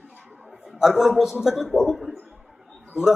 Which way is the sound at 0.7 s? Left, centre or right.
Centre.